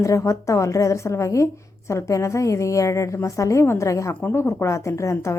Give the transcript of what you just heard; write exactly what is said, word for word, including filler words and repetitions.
ಅಂದ್ರೆ ಹೊತ್ತವಲ್ರಿ, ಅದ್ರ ಸಲುವಾಗಿ ಸ್ವಲ್ಪ ಏನದ ಇದು ಎರಡೆರಡು ಮಸಾಲೆ ಒಂದ್ರಾಗೆ ಹಾಕ್ಕೊಂಡು ಹುರ್ಕೊಳತ್ತೀನಿ ರೀ ಅಂಥವು.